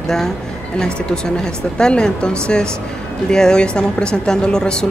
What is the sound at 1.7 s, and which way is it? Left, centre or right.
A woman's voice, centre.